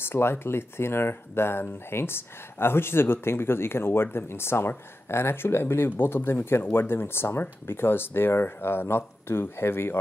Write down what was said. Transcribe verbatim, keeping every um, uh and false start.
Slightly thinner than Hanes, uh, which is a good thing because you can wear them in summer. And actually I believe both of them you can wear them in summer because they are uh, not too heavy.